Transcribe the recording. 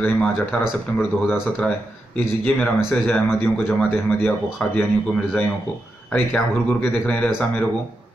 आज 18 सितंबर 2017 है। ये मेरा मैसेज है अहमदियों को, जमात अहमदिया को, क़ादियानियों को, मिर्ज़ाइयों को। अरे क्या घूर घूर के देख रहे हैं ऐसा मेरे को।